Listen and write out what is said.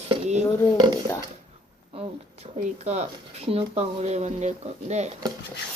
요루입니다. 저희가 비눗방울을 만들 건데.